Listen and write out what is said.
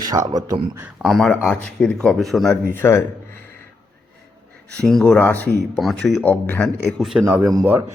স্বাগতম। আমার আজকের গবেষণার বিষয় সিংহ রাশি, 5ই অঘ্রাণ, 21শে নভেম্বর।